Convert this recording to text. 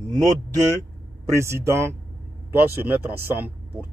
Nos deux présidents doivent se mettre ensemble pour